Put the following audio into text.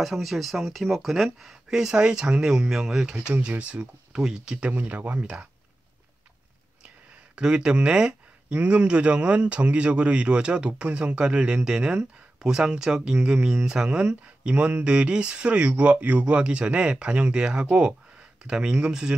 성실성, 팀워크는 회사의 장래 운명을 결정지을 수도 있기 때문이라고 합니다. 그렇기 때문에 임금 조정은 정기적으로 이루어져 높은 성과를 낸 데는 보상적 임금 인상은 임원들이 스스로 요구하기 전에 반영돼야 하고, 그 다음에 임금 수준.